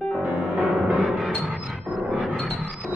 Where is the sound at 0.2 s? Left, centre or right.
Right.